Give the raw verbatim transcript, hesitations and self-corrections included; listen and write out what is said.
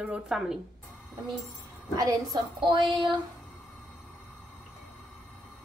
Road family. Let me add in some oil.